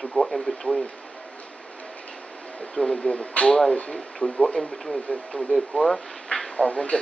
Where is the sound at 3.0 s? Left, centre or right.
Left.